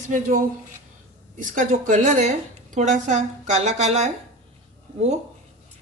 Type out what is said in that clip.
इसमें जो इसका जो कलर है थोड़ा सा काला काला है, वो।